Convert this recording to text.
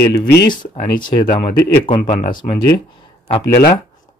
20 आणि छेदामध्ये 49, म्हणजे आपल्याला.